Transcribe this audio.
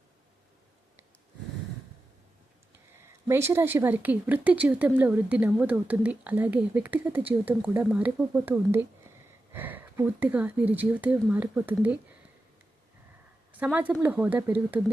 మేషరాశి వారికి వృత్తి జీవితంలో వృద్ధి నమోదవుతుంది. అలాగే వ్యక్తిగత జీవితం కూడా మారిపోతూ ఉంది. పూర్తిగా వీరి జీవితం మారిపోతుంది. సమాజంలో హోదా పెరుగుతుంది.